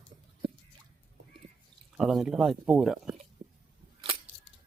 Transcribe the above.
അവിടെ നില്ലടാ, ഇപ്പോൾ ഊരാ.